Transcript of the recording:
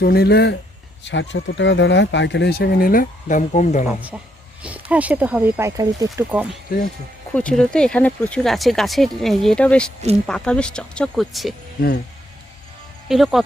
নিলে 60-70 টাকা ধরা হয়, পাইকারি হিসেবে নিলে দাম কম ধরা হয়। আচ্ছা, হ্যাঁ সে তো হবেই, পাইকারিতে একটু কম। ঠিক আছে। খুচরো তো এখানে প্রচুর আছে। গাছের ইয়েটা বেশ, পাতা বেশ চকচক করছে। হুম। এগুলো কত?